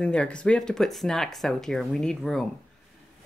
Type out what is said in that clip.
There, because we have to put snacks out here and we need room.